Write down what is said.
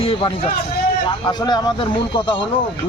দিয়ে পানি যাচ্ছে। আসলে আমাদের মূল কথা হলো।